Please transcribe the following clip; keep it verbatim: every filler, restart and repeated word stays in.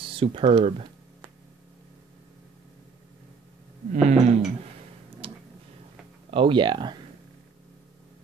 Superb. Mm. Oh yeah.